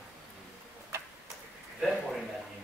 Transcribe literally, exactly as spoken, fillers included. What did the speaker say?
Δεν μπορεί να γίνει.